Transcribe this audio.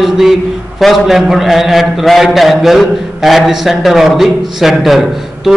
Is the first plane at right angle at the center of the center. तो।